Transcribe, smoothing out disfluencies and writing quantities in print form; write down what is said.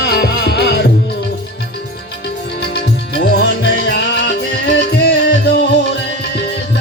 મોહન આગે કે દોરે.